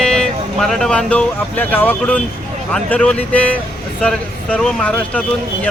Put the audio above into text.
मराठा बांधव आपल्या गावाकडून आंतरवली ते सर्व महाराष्ट्रातून.